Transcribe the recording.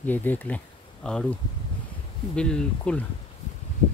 ये देख लें आड़ू बिल्कुल।